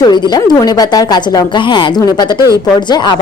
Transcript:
ছড়িয়ে দিলাম ধনে পাতা আর কাঁচা লঙ্কা। হ্যাঁ, ধনে পাতাটা এই পর্যায়ে আবার।